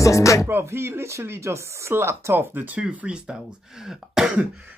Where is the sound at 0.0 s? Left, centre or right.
Left.